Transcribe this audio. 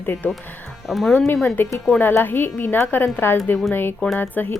देतो. म्हणून मी म्हणते की कोणालाही विनाकारण त्रास देऊ नये, कोणाचंही.